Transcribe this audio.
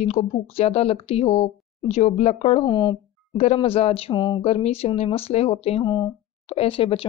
जिनको भूख ज़्यादा लगती हो, जो भुलक्कड़ हों, गर्म मिजाज हों, गर्मी से उन्हें मसले होते हों, तो ऐसे बच्चों।